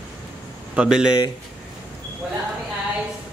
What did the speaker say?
Pabili. Wala kami ice.